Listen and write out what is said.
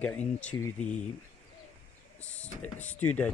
Go into the Studer